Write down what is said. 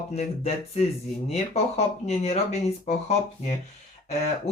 Decyzji. Nie pochopnie, nie robię nic pochopnie.